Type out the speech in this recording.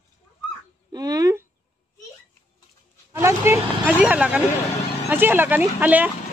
Halakti, aji halakani. Aji halakani, hale.